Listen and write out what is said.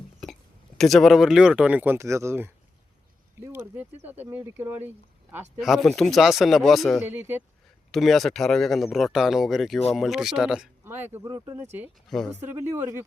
त्याच्याबरोबर liver tonic कोणतं देता तुम्ही? लिव्हर देते आता मेडिकलवाली असते. हा, पण तुमचं असं ना बुवा असं लिहिलेली ते. तुम्ही असं ठराविक एखादं ब्रोटान वगैरे किंवा मल्टीस्टार. माझ्याकडे ब्रोटनच आहे. दुसरं बी लिव्हर बी.